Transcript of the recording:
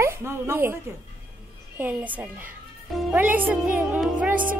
हेर्नुहोस् होला, मैले यसो ब्रस।